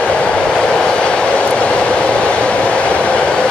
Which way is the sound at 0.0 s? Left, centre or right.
Left.